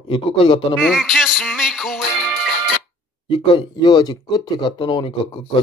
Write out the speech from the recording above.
이 끝까지 갖다 놓으면 Kiss me quick. 이와 같이 끝에 갖다 놓으니까 끝까지.